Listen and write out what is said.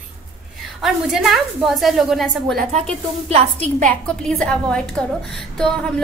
और मुझे ना बहुत सारे लोगों ने ऐसा बोला था कि तुम प्लास्टिक बैग को प्लीज़ अवॉइड करो, तो हम।